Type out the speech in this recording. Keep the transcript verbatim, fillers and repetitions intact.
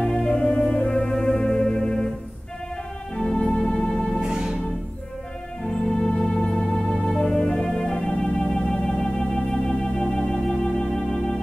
(no speech)